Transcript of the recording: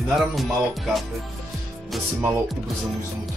Naravno malo kafe, da se malo ubrzamo iznutra.